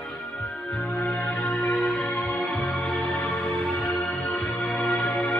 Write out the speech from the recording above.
(no speech)